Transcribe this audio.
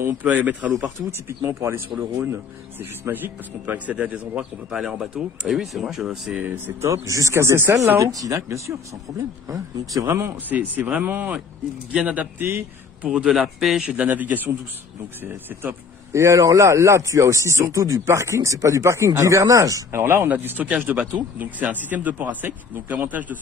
On peut aller mettre à l'eau partout. Typiquement, pour aller sur le Rhône, c'est juste magique parce qu'on peut accéder à des endroits qu'on peut pas aller en bateau. Et oui, c'est vrai. Donc c'est top. Jusqu'à Seyssel, là-haut? Des petits lacs, bien sûr, sans problème. Ouais. Donc c'est vraiment bien adapté pour de la pêche et de la navigation douce. Donc c'est top. Et alors là, tu as aussi surtout du parking, c'est pas du parking d'hivernage. Alors là, on a du stockage de bateaux. Donc c'est un système de port à sec. Donc l'avantage de